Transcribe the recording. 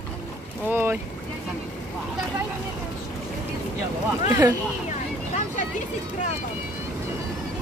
Ой. Там сейчас 10 крабов.